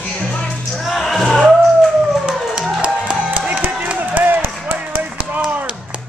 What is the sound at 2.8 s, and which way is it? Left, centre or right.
Music, right.